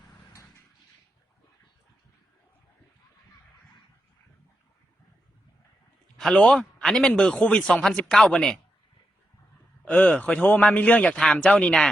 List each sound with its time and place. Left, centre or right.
6.1 s a man's voice: centre
9.8 s a man's voice: centre